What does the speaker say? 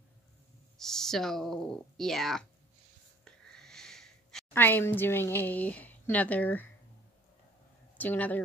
So, yeah. I'm doing another